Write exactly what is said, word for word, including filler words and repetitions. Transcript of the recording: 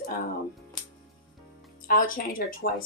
Um, I'll change her twice.